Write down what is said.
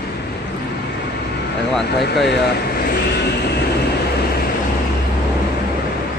Đây, các bạn thấy cây.